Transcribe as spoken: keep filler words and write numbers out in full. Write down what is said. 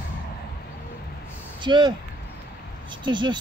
Че ще.